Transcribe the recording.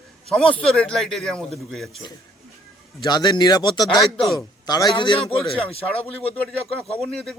সমস্ত red light এরিয়ার মধ্যে ঢুকে যাচ্ছে ওরা। যাদের নিরাপত্তার দায়িত্ব তারাই যদি এরকম করে। বলছি আমি শেওড়াফুলি বৈদ্যবাটি যখন খবর নিয়ে দেখব।